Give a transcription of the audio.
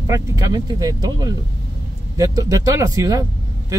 Prácticamente de toda la ciudad.